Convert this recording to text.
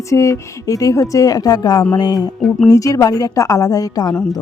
এটাই হচ্ছে একটা মানে নিজের বাড়ির একটা আলাদাই একটা আনন্দ।